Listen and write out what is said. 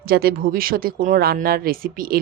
যাতে ভবিষ্যতে কোনো রান্নার রেসিপি।